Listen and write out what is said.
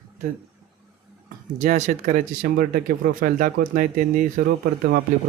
तर ज्या शेतकऱ्याचे 100% प्रोफाईल दाखवत नाही, त्यांनी सर्वप्रथम आपले.